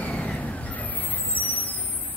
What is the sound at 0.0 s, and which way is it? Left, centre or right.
Vehicle, left.